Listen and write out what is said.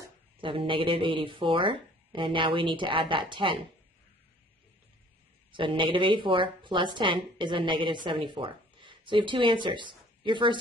So I have a negative 84, and now we need to add that 10. So negative 84 plus 10 is a negative 74. So you have two answers. Your first